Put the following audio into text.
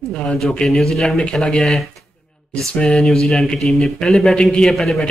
जो कि न्यूजीलैंड में खेला गया है, जिसमें न्यूजीलैंड की टीम ने पहले बैटिंग की है। पहले बैटिंग।